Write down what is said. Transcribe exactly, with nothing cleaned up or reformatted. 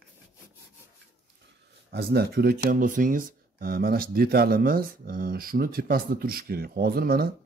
Azizlar, ko'rayotgan bo'lsangiz, mana shu detalimiz shuni tepasida turishi kerak. Hozir mana.